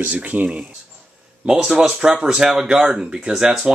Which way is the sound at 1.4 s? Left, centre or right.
Centre.